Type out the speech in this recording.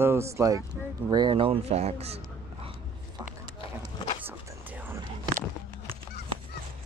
Those, like, rare known facts. Oh, fuck. I gotta put something down.